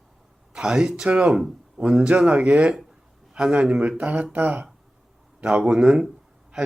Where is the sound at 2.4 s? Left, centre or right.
Right.